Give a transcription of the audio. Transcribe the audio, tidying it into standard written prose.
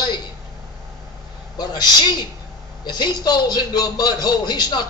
Saved. But a sheep, if he falls into a mud hole, he's not